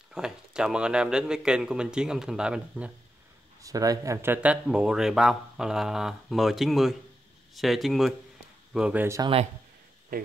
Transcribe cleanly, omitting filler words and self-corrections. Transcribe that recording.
Rồi, chào mừng anh em đến với kênh của Minh Chiến Âm Thanh Bãi Bình Định nha. Sau đây em sẽ test bộ rebound là M90 C90 vừa về sáng nay. Thì